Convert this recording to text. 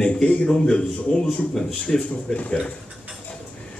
In Kekerdom wilden ze onderzoek naar de stifter bij de kerk.